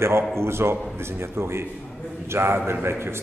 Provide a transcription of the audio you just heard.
Però uso disegnatori già del vecchio.